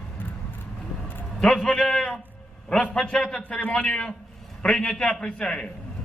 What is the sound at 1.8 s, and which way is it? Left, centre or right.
A man's voice, centre.